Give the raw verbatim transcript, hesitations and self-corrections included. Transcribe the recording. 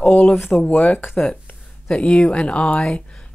All of the work that, that you and I